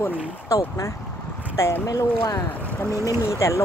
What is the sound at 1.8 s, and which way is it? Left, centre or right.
Speech, left.